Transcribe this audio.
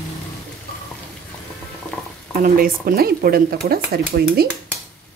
మనం వేసుకున్న ఈ పొడి అంతా కూడా సరిపోయింది.